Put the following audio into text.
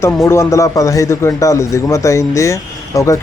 315 quintal దిగుమతి అయింది. ఒక.